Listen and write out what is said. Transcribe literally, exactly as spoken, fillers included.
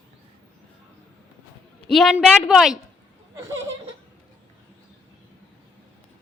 Ihan bad boy.